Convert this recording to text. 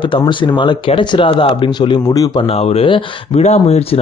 தமிழ் சினிமால கிடைச்சிராதா அப்படின்னு சொல்லி முடிவு பண்ண அவரு விடாமுயற்சி.